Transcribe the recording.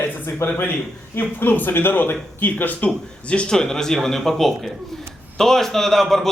Яйця цих перепелів і впхнув собі до рота кілька штук зі щойно розірваної упаковки. Точно, додав.